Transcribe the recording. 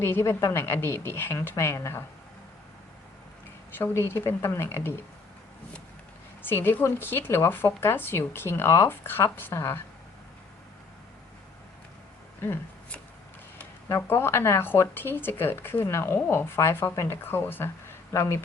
ดีที่เป็นตำแหน่งอดีต The Hanged Man นะคะ โชคดีที่เป็นตำแหน่งอดีต สิ่งที่คุณคิดหรือว่าโฟกัสอยู่ King of Cups นะคะ แล้วก็อนาคตที่จะเกิดขึ้นนะ โอ้ Five of Pentacles นะ เรามี